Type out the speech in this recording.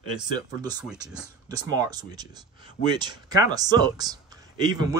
Except for the switches, the smart switches, which kind of sucks. Even with